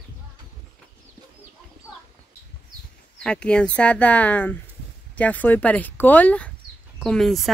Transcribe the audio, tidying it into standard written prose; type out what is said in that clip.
A criançada já foi para a escola, começar.